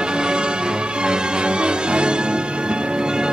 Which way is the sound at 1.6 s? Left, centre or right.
Right.